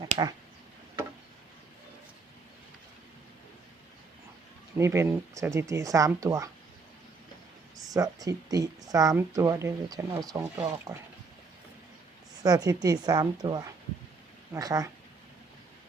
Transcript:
นะคะ นี่เป็นสถิติสามตัว สถิติสามตัวเดี๋ยวฉันเอาสองตัวออกก่อน สถิติสามตัวนะคะ